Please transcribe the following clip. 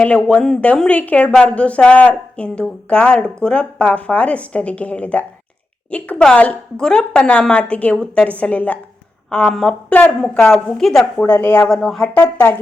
ಮೇಲೆ ಒಂದಂಬ್ಳಿ ಕೇಳಬಾರ್ದು ಸಾರ್ ಎಂದು ಗಾರ್ಡ್ ಗುರಪ್ಪ ಫಾರೆಸ್ಟರಿಗೆ ಹೇಳಿದ. ಇಕ್ಬಾಲ್ ಗುರಪ್ಪನ ಮಾತಿಗೆ ಉತ್ತರಿಸಲಿಲ್ಲ. ಆ ಮಫ್ಲರ್ ಮುಖ ಉಗಿದ ಕೂಡಲೇ ಅವನು ಹಠಾತ್ತಾಗಿ.